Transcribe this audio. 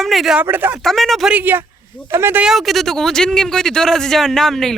નહીં તો આપણે તો તમે ન ફરી ગયા. તમે તો એવું કીધું હતું કે હું જિંદગીમાં કોઈ દી ધોરાજી જવાનું નામ નહીં.